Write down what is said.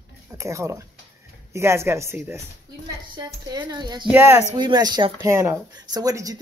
Okay, hold on. You guys got to see this. We met Chef Pano yesterday. Yes, we met Chef Pano. So what did you think?